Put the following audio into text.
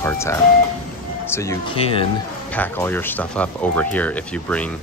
Carts at. So you can pack all your stuff up over here if you bring